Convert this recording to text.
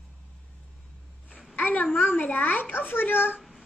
أنا ماما like و follow.